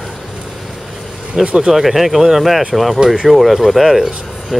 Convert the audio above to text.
This looks like a Henkel International. I'm pretty sure that's what that is.